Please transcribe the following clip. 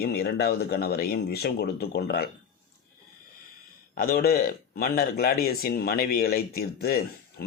இரண்டாவது கணவரையும் விஷம் கொடுத்து கொன்றாள். அதோடு மன்னர் கிளாடியஸின் மனைவிகளை தீர்த்து.